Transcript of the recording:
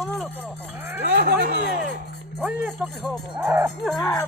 ଗମନ କର। ଧନ୍ୟ କବି ହବ।